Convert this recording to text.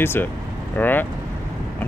Is it? All right? I'm